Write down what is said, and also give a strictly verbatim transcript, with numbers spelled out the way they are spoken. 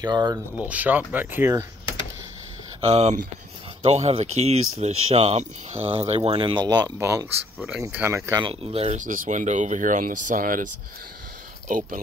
Yard, a little shop back here. Um, don't have the keys to this shop. Uh, they weren't in the lock box, but I can kind of, kind of, there's this window over here on this side is open.